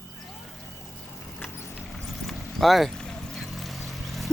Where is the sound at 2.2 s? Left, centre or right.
Centre.